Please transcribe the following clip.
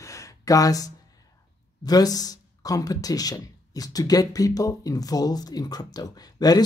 Guys, this competition is to get people involved in crypto. That is